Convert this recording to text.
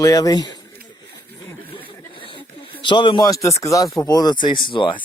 Левий. Що ви можете сказати по поводу цієї ситуації?